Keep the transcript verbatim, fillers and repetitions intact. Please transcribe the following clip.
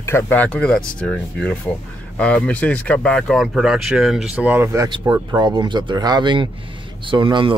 Cut back. Look at that steering, beautiful. Uh, Mercedes cut back on production, just a lot of export problems that they're having. So nonetheless,